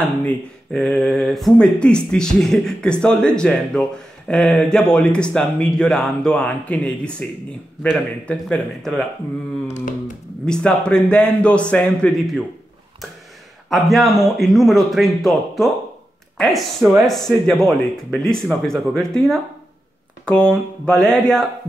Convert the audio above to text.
Anni fumettistici che sto leggendo, Diabolik sta migliorando anche nei disegni, veramente, veramente. Allora, mi sta prendendo sempre di più. Abbiamo il numero 38, SOS Diabolik, bellissima questa copertina, con Valeria.